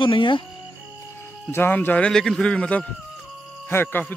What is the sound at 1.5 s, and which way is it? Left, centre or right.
Speech, left.